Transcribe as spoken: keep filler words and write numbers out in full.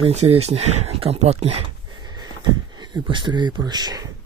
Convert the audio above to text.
Интереснее, компактнее и быстрее, и проще.